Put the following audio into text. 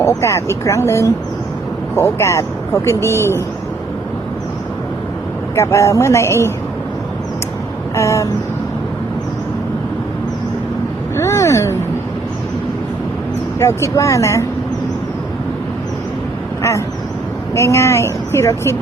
โอกาสอีกครั้งหนึ่ง ขอโอกาส ขอคืนดี กับเมื่อใน เราคิดว่านะ อ่ะ ง่ายๆ ที่เราคิด